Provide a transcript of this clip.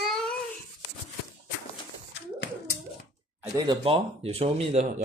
I take the ball. You show me the.